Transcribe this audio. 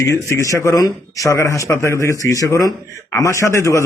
চিকিৎসা করুন, সরকারি হাসপাতাল থেকে চিকিৎসা করুন। আমার সাথে যোগাযোগ।